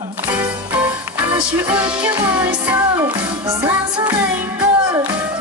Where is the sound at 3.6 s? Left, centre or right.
Centre.